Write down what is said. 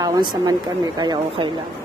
Allowance naman kami, kaya okay lang.